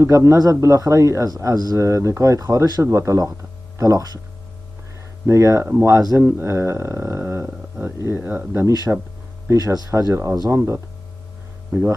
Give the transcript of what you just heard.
گپ نزد، بالاخره از نکاحت خارج شد و طلاق شد. می‌گه مؤذن دمی شب پیش از فجر آذان داد. می‌گه.